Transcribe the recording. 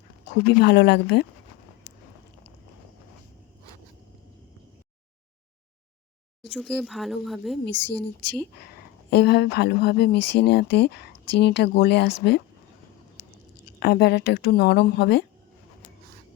খুবই ভালো লাগবে। কিছুকে ভালোভাবে মিশিয়ে নিচ্ছি। এইভাবে ভালোভাবে মিশিয়ে নেওয়াতে চিনিটা গলে আসবে আর ব্যাটারটা একটু নরম হবে।